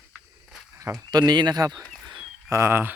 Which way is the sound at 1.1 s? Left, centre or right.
Right.